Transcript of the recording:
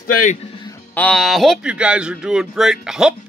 Day. I hope you guys are doing great. Hope